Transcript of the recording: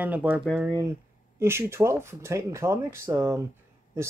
The Barbarian issue 12 from Titan Comics. This